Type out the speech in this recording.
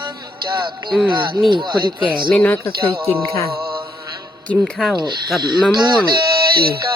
นี่คนแก่แม่น้อยก็เคยกินค่ะ กินข้าวกับมะม่วงนี่